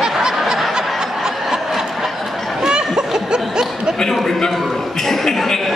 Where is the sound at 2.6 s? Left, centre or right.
Centre.